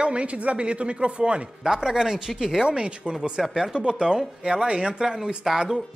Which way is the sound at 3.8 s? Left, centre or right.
Right.